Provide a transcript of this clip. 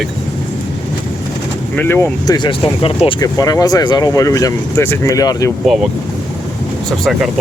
Мільйон тисяч тонн картошки перевезе і заробить людям 10 мільярдів бабок. Це все картошка.